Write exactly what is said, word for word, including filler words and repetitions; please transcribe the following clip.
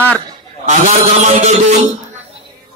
आगार क्रमांक दोन.